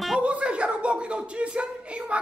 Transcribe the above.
Ou você gera um bloco de notícia em uma